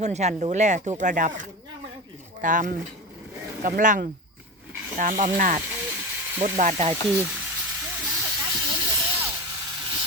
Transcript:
ชนชั้นดูแลทุกระดับ ตาม กำลัง ตามอำนาจ บทบาทหน้าที่